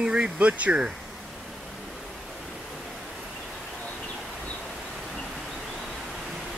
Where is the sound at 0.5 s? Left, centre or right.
Right.